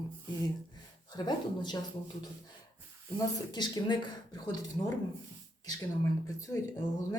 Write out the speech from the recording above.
І хребет одночасно тут. У нас кишківник приходить в норму, кишки нормально працюють. Головне.